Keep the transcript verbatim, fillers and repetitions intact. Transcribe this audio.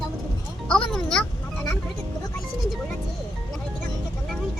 너무 좋네. 어머님은요? 맞아, 난 그렇게 그거까지 심한지 몰랐지. 그냥 네가 그렇게 명랑하니까.